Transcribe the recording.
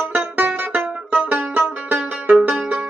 (no speech)